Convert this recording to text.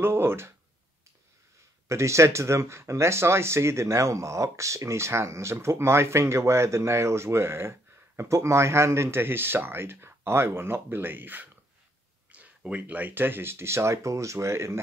Lord." But he said to them, "Unless I see the nail marks in his hands, and put my finger where the nails were, and put my hand into his side, I will not believe." A week later, his disciples were in the